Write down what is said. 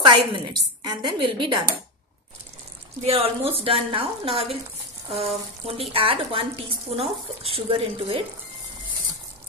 5 minutes and then we'll be done. We are almost done now. Now I will only add 1 teaspoon of sugar into it.